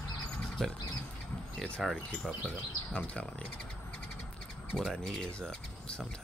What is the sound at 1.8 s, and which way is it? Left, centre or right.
Speech, centre.